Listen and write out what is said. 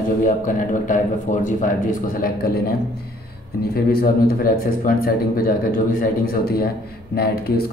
जो भी आपका नेटवर्क टाइप है 4G 5G, इसको सेलेक्ट कर लेना है। नहीं फिर भी सॉल्व नहीं तो फिर access point setting पे जाकर जो भी सेटिंग्स होती है नेट की उसको।